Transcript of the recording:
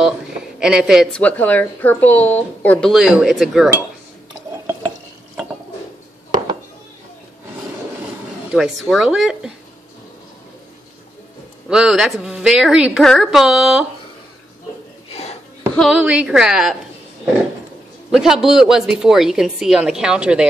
And if it's what color? Purple or blue, it's a girl. Do I swirl it? Whoa, that's very purple. Holy crap. Look how blue it was before. You can see on the counter there.